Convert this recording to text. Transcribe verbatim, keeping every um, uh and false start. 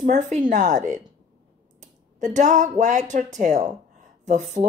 Murphy nodded. The dog wagged her tail. The floor.